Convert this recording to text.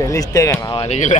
Stand na, lagi.